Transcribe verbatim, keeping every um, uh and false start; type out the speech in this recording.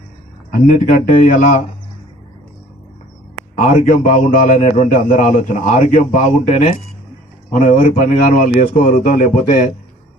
అన్నిటికంటే ఎలా ఆరోగ్యం బాగుండాలనేటువంటి అందరి ఆలోచన. ఆరోగ్యం బాగుంటేనే మనం ఎవరి పని కాని వాళ్ళు చేసుకోగలుగుతాం, లేకపోతే.